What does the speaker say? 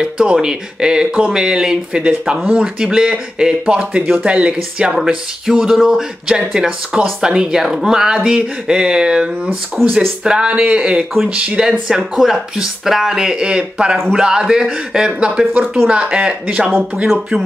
Panettoni, come le infedeltà multiple, porte di hotel che si aprono e si chiudono, gente nascosta negli armadi, scuse strane, coincidenze ancora più strane e paraculate, ma per fortuna è, diciamo, un pochino più